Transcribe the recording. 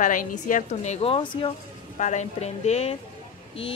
Para iniciar tu negocio, para emprender. Y